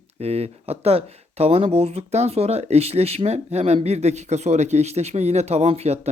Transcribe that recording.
Hatta tavanı bozduktan sonra eşleşme, hemen bir dakika sonraki eşleşme yine tavan fiyattan.